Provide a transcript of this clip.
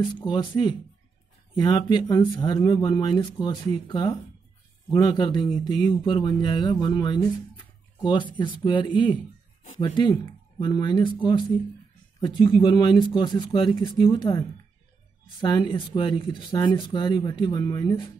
Cos A, यहाँ पे अंश हर में 1 minus cos A का गुणा कर देंगे तो ये ऊपर बन जाएगा 1 minus cos square ए बटे 1 minus cos A. और चूंकि 1 minus cos square ए किसकी होता है, साइन स्क्वायर ए की, तो साइन स्क्वायर ए बटे 1 माइनस।